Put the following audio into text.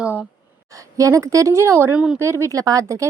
எனக்கு தெரிஞ்சு நான் ஒரு 3 பேர் வீட்டில் பார்த்துருக்கேன்.